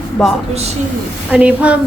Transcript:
เบาะ อันนี้เพิ่ม